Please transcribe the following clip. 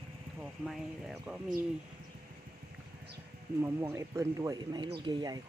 ถอกไม้แล้วก็มี มะม่วงแอปเปิลด้วยไหมลูกใหญ่ๆ